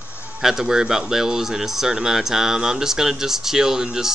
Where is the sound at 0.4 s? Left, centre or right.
Centre.